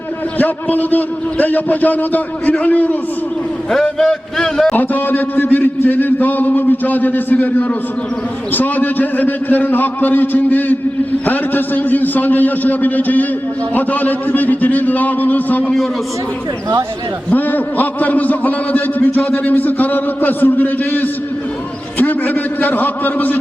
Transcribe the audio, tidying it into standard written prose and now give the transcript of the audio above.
Yapmalıdır ve yapacağına da inanıyoruz. Emekliler adaletli bir gelir dağılımı mücadelesi veriyoruz. Sadece emeklilerin hakları için değil, herkesin insanca yaşayabileceği adaletli bir gelir dağılımını savunuyoruz. Bu haklarımızı alana dek mücadelemizi kararlılıkla sürdüreceğiz. Tüm emekliler haklarımız